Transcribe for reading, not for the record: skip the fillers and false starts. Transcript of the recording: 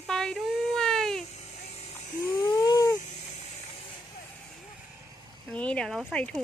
ไปด้วย นี่เดี๋ยวเราใส่ถุง